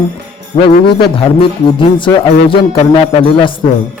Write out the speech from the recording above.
व विविध धार्मिक विधींचं आयोजन करण्यात आलेलं असतं.